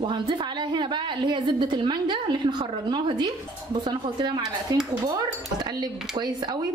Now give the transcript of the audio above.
وهنضيف عليها هنا بقى اللي هي زبدة المانجا اللي إحنا خرجناها دي. بصوا هناخد كده معلقتين كبار وتقلب كويس قوي.